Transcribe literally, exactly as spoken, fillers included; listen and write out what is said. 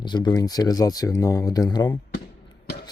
Зробив ініціалізацію на один грам.